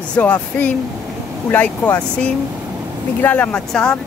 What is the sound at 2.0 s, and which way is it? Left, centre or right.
Speech, left.